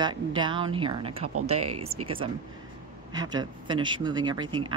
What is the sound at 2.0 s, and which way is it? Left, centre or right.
Speech, centre.